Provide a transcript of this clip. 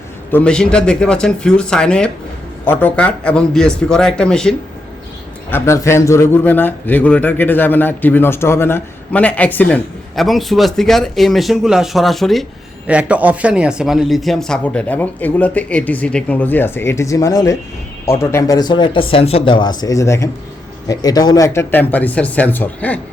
তো মেশিনটা দেখতে পাচ্ছেন pure sine wave, auto cut এবং ডিএসপি করা একটা মেশিন। আপনার ফ্যান জোরে ঘুরবে না, রেগুলেটর কেটে যাবে না, টিভি নষ্ট হবে না, মানে এক্সিলেন্ট। এবং সুবাস্তিকার এই মেশিনগুলো সরাসরি একটা অপশানই আছে, মানে লিথিয়াম সাপোর্টেড, এবং এগুলাতে এটিসি টেকনোলজি আছে। এটিসি মানে হলে অটো টেম্পারেচারের একটা সেন্সর দেওয়া আছে। এই যে দেখেন, এটা হলো একটা টেম্পারেচার সেন্সর, হ্যাঁ।